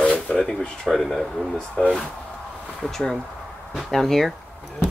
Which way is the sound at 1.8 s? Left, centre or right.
Centre.